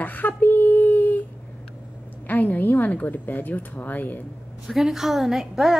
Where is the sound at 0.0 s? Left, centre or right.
Left.